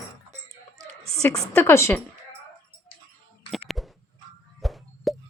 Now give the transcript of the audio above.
Sixth question.